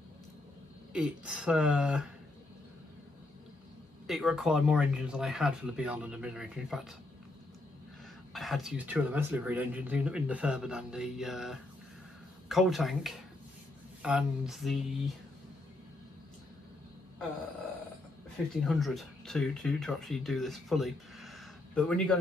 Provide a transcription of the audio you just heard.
It required more engines than I had for the BR London Midnight. In fact, I had to use two LMS livery engines in the Fairburn and the coal tank and the 1500 to actually do this fully. But when you go